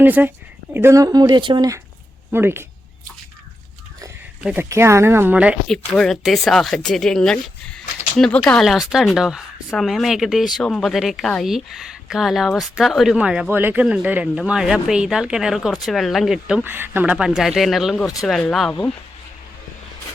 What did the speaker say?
ഇതൊന്ന് മൂടി വെച്ചോ മോനെ, മൂടി വയ്ക്ക്. അപ്പോൾ ഇതൊക്കെയാണ് നമ്മുടെ ഇപ്പോഴത്തെ സാഹചര്യങ്ങൾ. ഇന്നിപ്പോൾ കാലാവസ്ഥ ഉണ്ടോ? സമയം ഏകദേശം 9:30-ക്കായി. കാലാവസ്ഥ ഒരു മഴ പോലെയൊക്കെ ഉണ്ട്. രണ്ട് മഴ പെയ്താൽ കിണർ കുറച്ച് വെള്ളം കിട്ടും. നമ്മുടെ പഞ്ചായത്ത് കിണറിലും കുറച്ച് വെള്ളമാവും.